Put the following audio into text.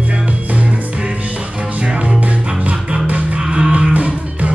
Captain said instead you want the.